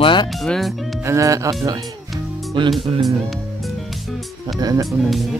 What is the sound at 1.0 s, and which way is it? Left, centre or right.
Speech, right.